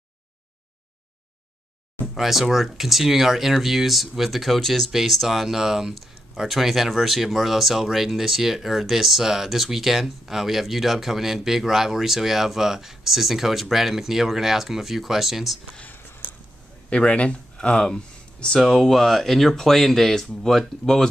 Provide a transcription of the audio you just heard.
All right, so we're continuing our interviews with the coaches based on our 20th anniversary of Merlo celebrating this year or this weekend. We have UW coming in, big rivalry. So we have assistant coach Brandon McNeil. We're going to ask him a few questions. Hey, Brandon. So in your playing days, what was